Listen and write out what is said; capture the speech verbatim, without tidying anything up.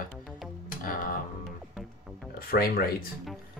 um, frame rate.